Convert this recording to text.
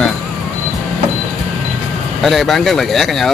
Ở đây bán rất là rẻ cả nhà.